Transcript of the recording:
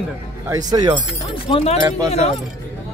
É isso aí, ó. Não esconde nada, é, rapaziada.